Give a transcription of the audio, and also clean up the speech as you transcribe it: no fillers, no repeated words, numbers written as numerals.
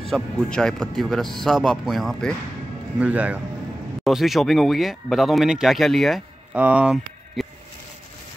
सब कुछ, चाय पत्ती वगैरह सब आपको यहाँ पे मिल जाएगा। ग्रोसरी शॉपिंग हो गई है, बताता हूँ मैंने क्या क्या लिया है।